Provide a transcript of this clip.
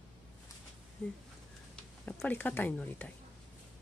ね、やっぱり肩に乗りたい。